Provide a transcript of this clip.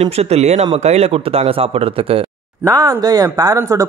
நிமிஷத்துலயே நம்ம கையில கொடுத்துட்டாங்க சாப்பிட்றதுக்கு. நான் அங்கே என் பேரண்ட்ஸோட.